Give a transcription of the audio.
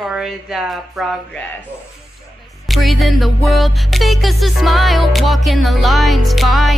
For the progress. Breathe in the world, fake us a smile, walking the lines, fine.